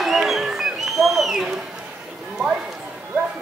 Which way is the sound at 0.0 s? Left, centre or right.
Centre.